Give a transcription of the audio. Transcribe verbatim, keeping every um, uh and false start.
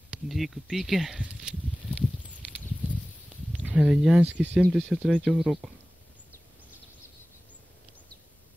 Дві копійки. Радянські сімдесят третього року.